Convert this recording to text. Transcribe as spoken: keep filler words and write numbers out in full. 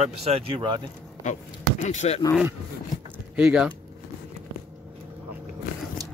Right beside you, Rodney. Oh, I'm sitting on. Here you go.